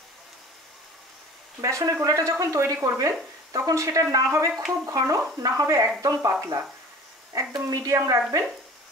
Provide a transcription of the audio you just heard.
বেসনের গোলাটা যখন তৈরি করবেন তখন সেটা না হবে খুব ঘন, না হবে একদম পাতলা, একদম মিডিয়াম রাখবেন।